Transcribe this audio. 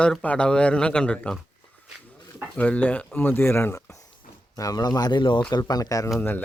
ഒരു പടവുകാരനെ കണ്ടിട്ടോ, വലിയ മുതിരാണ്. നമ്മളെ മാതിരി ലോക്കൽ പണക്കാരനൊന്നല്ല.